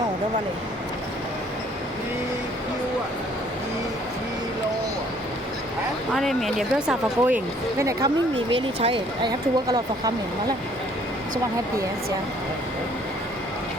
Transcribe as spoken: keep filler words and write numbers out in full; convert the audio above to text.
No, don't worry. อ๋อได้เมียเดี๋ยวเพื่อสา for going. When I coming, we really tired. I have to work a lot for coming. มาละ So what happy, yeah.